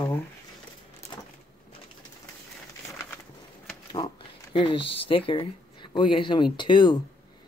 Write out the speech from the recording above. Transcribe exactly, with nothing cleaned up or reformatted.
Oh, here's a sticker. Oh, you guys sent me two.